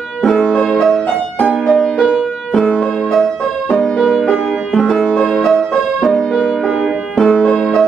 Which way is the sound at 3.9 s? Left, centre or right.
Centre.